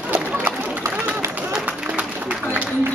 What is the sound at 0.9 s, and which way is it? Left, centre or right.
Run, right.